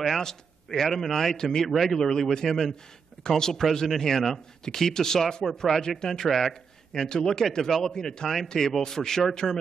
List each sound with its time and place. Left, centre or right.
0.2 s speech: centre
1.7 s speech: centre
6.2 s speech: centre
7.1 s speech: centre